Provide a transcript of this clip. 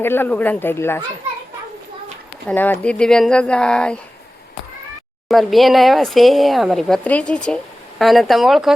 કેટલા લુગડા ઢગલા છે. અને અમારી દીદી બેન જાય. અમારી બેન આવ્યા છે, અમારી ભત્રીજી છે. આને તમે ઓળખો.